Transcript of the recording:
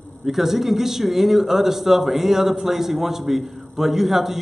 Because he can get you any other stuff or any other place he wants to be, but you have to